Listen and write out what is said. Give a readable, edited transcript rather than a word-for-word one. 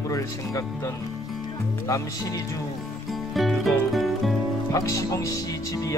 를 생각던 남신의주 유동 박시봉 씨 집이.